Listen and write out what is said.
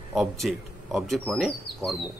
Object. Object মানে কর্ম।